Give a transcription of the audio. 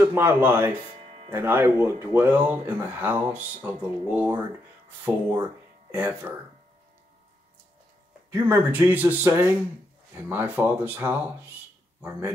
Of my life, and I will dwell in the house of the Lord forever. Do you remember Jesus saying, in my Father's house are many